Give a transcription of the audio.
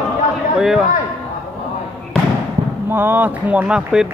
ពេលបាទមកធ្ងន់ណាស់ពេល។